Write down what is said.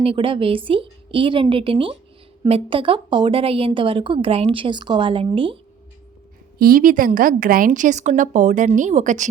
కూడా వేసి ఈ రెండిటిని మెత్తగా పౌడర్ అయ్యేంత వరకు గ్రైండ్ చేసుకోవాలండి. ఈ విధంగా గ్రైండ్ చేసుకున్న పౌడర్ని ఒక